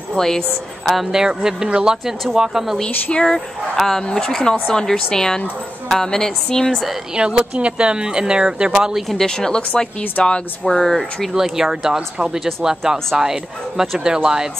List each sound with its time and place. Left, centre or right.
0.2 s speech: centre
1.1 s speech: centre
3.1 s speech: centre
7.2 s speech: centre
9.2 s speech: centre
10.7 s speech: centre
11.3 s speech: centre